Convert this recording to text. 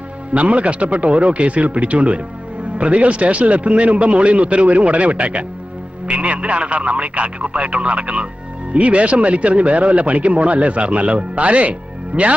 നമ്മൾ കഷ്ടപ്പെട്ട ഓരോ കേസുകൾ പിടിച്ചുകൊണ്ട് വരും. പ്രതികൾ സ്റ്റേഷനിൽ എത്തുന്നതിന് മുമ്പ് മോളിൽ നിന്ന് ഉത്തരവ് വരും, ഉടനെ വിട്ടേക്കാൻ. പിന്നെ എന്തിനാണ് സാർ നമ്മൾ ഈ കാക്കിക്കുപ്പായിട്ടോണ്ട് നടക്കുന്നത്? ഈ വേഷം വലിച്ചെറിഞ്ഞ് വേറെ വല്ല പണിക്കും പോണോ അല്ലേ സാർ നല്ലത്? താനേ ഞാൻ.